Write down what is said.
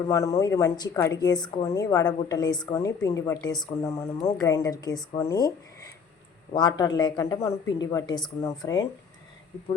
మనము ఇది మంచి కడిగేసుకొని వడబుట్టలు వేసుకొని పిండి పట్టేసుకుందాం. మనము గ్రైండర్కి వేసుకొని వాటర్ లేకుండా మనం పిండి పట్టేసుకుందాం ఫ్రెండ్. ఇప్పుడు.